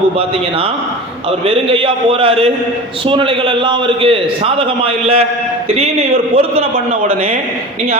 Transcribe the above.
பார்த்தீங்கன்னா அவர் வெறுங்கையா போறாரு, சூழ்நிலைகள் எல்லாம் அவருக்கு சாதகமா இல்லை. திடீர்னு இவர் பொருத்தனை பண்ண உடனே நீங்க